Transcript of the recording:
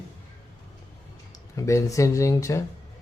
Benzene ring છે.